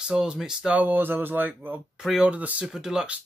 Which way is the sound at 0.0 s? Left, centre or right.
Centre.